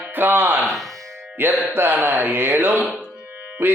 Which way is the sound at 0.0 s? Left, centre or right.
Right.